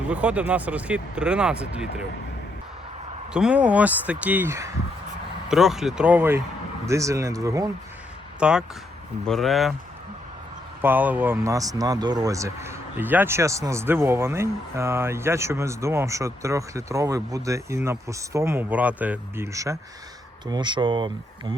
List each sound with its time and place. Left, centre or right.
0.1 s speech: centre
3.3 s speech: centre
10.8 s speech: centre